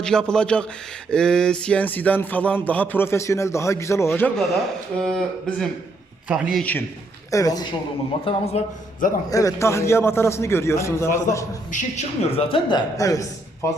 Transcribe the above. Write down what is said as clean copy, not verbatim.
Yapılacak. CNC'den falan daha profesyonel, daha güzel olacak. Burada da bizim tahliye için kullanmış olduğumuz mataramız var. Zaten Evet, tahliye matarasını görüyorsunuz hani fazla arkadaşlar. bir şey çıkmıyor zaten de. Hani biz fazla.